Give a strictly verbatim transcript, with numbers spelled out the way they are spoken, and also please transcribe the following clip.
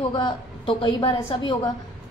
होगा तो कई बार ऐसा भी होगा।